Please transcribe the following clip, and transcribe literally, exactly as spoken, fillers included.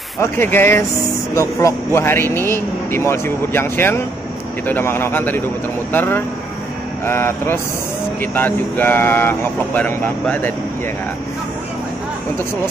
Oke guys, untuk vlog gua hari ini di Mall Cibubur Junction, kita udah makan-makan tadi, udah muter-muter. Uh, terus kita juga ngevlog bareng Baba tadi, ya nggak? Untuk